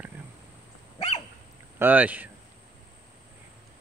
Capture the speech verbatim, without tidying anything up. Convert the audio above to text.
Hush.